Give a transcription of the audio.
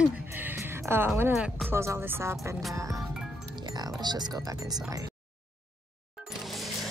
I'm gonna close all this up and yeah, let's just go back inside.